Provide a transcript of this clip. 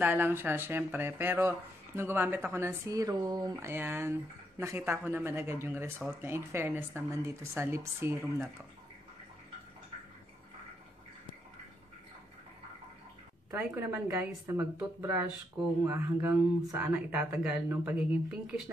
Lang siya, syempre. Pero, nung gumamit ako ng serum, ayan, nakita ko naman agad yung result niya. In fairness naman dito sa lip serum na to. Try ko naman guys na mag-toothbrush kung hanggang saan ang itatagal nung pagiging pinkish.